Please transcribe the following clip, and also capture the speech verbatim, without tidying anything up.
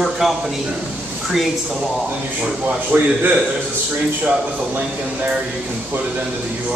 Your company creates the law. Then you should watch. Well, you did. There's a screenshot with a link in there. You can put it into the U